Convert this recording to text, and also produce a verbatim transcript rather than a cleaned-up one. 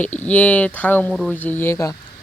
얘 다음으로 이제 얘가.